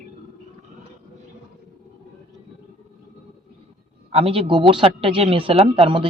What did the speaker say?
আমি যে গোবর সারটা যে মেশালাম তার মধ্যে।